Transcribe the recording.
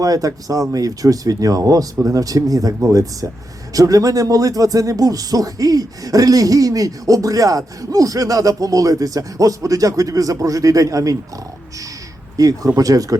Так псалми і вчусь від нього. Господи, навчи мені так молитися. Щоб для мене молитва це не був сухий релігійний обряд. Ну, ще треба помолитися. Господи, дякую тобі за прожитий день. Амінь. І Хропачевського.